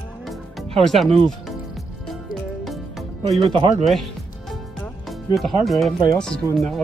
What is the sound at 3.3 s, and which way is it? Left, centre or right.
Speech, right.